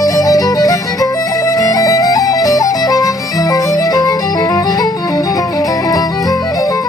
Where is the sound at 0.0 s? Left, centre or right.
Left.